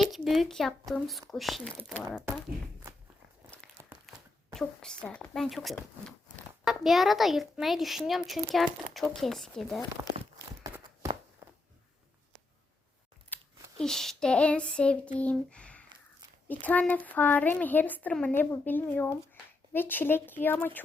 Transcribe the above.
İlk büyük yaptığım squishy'ydi bu arada. Çok güzel. Ben çok seviyorum bunu. Bir arada yırtmayı düşünüyorum çünkü artık çok eskidi. İşte en sevdiğim bir tane fare mi hamster mı ne bu bilmiyorum. Ve çilek yiyor ama çok